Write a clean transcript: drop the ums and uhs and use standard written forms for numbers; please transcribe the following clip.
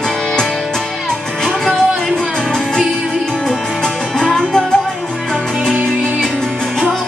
I know it when I feel you. I know it when I'm near you.